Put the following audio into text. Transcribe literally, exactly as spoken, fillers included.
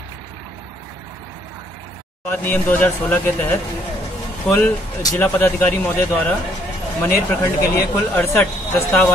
नियम दो हज़ार सोलह के तहत कुल जिला पदाधिकारी महोदय द्वारा मनेर प्रखंड के लिए कुल अड़सठ प्रस्ताव।